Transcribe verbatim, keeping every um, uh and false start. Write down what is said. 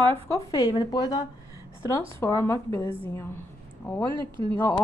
Ficou feio, mas depois ela se transforma, ó que belezinha, ó. Olha que lindo, ó.